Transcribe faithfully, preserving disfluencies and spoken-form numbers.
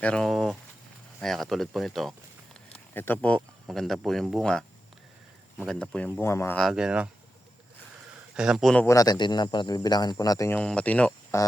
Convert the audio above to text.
Pero, ayan, katulad po nito. Ito po, maganda po yung bunga. Maganda po yung bunga mga kaagri, no? Sa isang puno po natin, tingnan po natin, bibilangin po natin yung matino.